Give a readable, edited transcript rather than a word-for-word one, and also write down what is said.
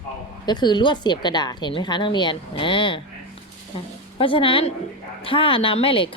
ก็คือลวดเสียบกระดาษเห็นไหมคะนักเรียน เพราะฉะนั้นถ้านำแม่เหล็ก